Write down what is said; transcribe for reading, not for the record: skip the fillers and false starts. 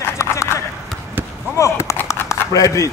Spread it.